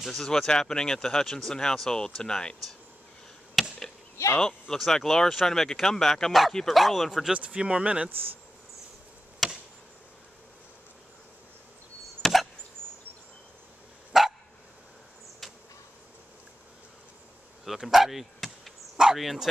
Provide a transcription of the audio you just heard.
This is what's happening at the Hutchenson household tonight. Yeah. Oh, looks like Laura's trying to make a comeback. I'm going to keep it rolling for just a few more minutes. It's looking pretty intense.